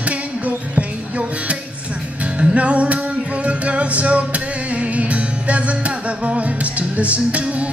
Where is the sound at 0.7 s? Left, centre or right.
Right.